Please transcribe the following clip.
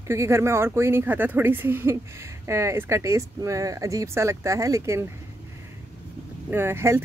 क्योंकि घर में और कोई नहीं खाता, थोड़ी सी इसका टेस्ट अजीब सा लगता है, लेकिन हेल्थ।